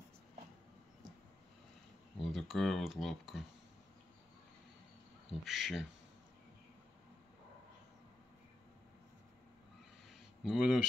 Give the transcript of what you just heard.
Вот такая вот лапка. Вообще. Ну, в этом.